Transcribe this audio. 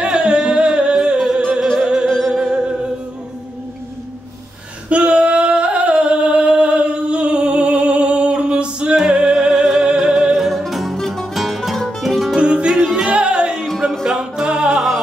Adormecer, pedir-lhe-ei para me cantar.